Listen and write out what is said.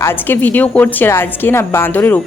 আজকে ভিডিও করছি আর আজকে না বাঁদরের।